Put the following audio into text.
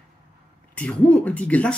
Die Ruhe und die Gelassenheit.